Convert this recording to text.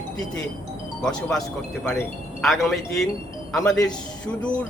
ভিত্তিতে বসবাস করতে পারে। আগামী দিন আমাদের সুদূর।